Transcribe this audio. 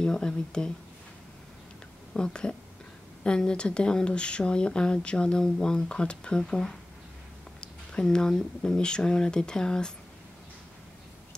Every day. Okay, and today I want to show you Air Jordan 1 Court Purple. Okay, now let me show you the details.